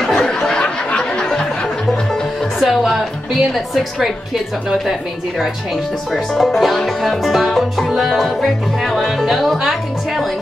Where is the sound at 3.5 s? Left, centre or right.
Centre.